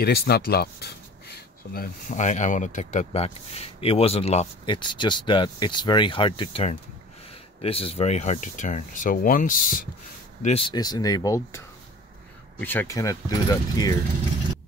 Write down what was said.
It is not locked. So then I want to take that back. It wasn't locked. It's just that it's very hard to turn. This is very hard to turn. So once this is enabled, which I cannot do that here.